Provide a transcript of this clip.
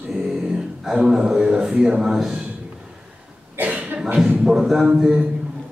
Haga una radiografía más importante.